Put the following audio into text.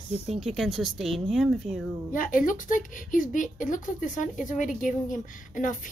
You think you can sustain him if you... Yeah, it looks like the sun is already giving him enough.